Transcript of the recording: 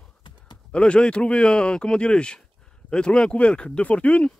Alors j'en ai trouvé un, comment dirais-je, j'ai trouvé un couvercle de fortune.